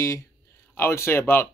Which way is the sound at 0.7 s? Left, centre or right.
Left.